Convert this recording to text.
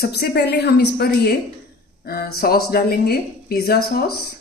सबसे पहले हम इस पर ये सॉस डालेंगे, पिज़्ज़ा सॉस।